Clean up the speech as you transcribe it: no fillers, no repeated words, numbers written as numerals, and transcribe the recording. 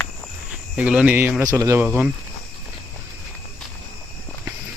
এগুলো নিয়েই আমরা চলে যাবো এখন।